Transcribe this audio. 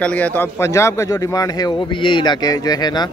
निकल गया। तो अब पंजाब का जो डिमांड है वो भी ये इलाके जो है ना।